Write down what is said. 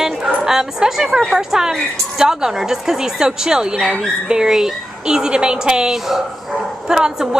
Especially for a first-time dog owner, just because he's so chill, you know, he's very easy to maintain. Put on some